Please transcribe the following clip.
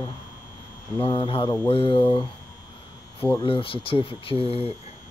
Learn how to weld, forklift certificate.